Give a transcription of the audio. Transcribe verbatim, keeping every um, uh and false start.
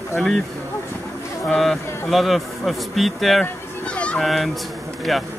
I leave uh, a lot of, of speed there, and yeah.